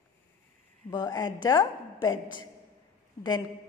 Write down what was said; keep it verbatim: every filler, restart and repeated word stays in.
B A D, bed. Then.